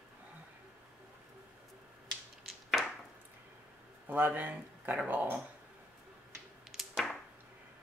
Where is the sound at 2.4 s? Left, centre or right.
Centre.